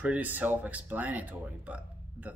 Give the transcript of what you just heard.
Pretty self-explanatory, but the